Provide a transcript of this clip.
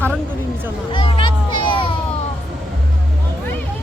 다른 그림이잖아. 같아.